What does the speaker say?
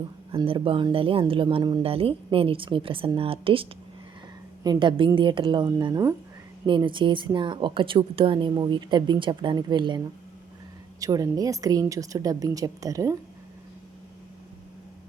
అందరు బాగుండాలి, అందులో మనం ఉండాలి. నేను it's me Prasanna artist. నేను డబ్బింగ్ థియేటర్లో ఉన్నాను. నేను చేసిన ఒక్క చూపుతో అనే మూవీకి డబ్బింగ్ చెప్పడానికి వెళ్ళాను. చూడండి, ఆ స్క్రీన్ చూస్తూ డబ్బింగ్ చెప్తారు.